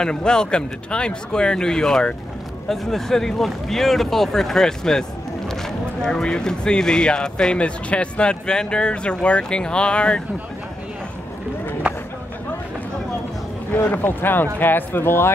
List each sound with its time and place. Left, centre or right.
0.0 s speech: centre
13.7 s speech: left